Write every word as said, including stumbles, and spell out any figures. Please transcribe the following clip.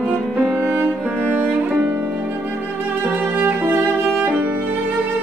(no speech)